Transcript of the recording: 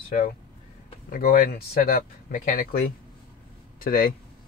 So I'm gonna go ahead and set up mechanically today.